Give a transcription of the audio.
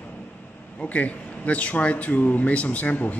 Okay, let's try to make some sample here.